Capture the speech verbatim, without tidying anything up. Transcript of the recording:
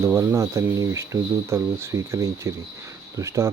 అందువలన అతనిని విష్ణుదూతలు స్వీకరించిరి. దుష్ట.